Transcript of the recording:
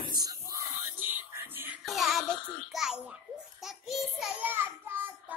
Saya ada juga ya. Tapi saya ada.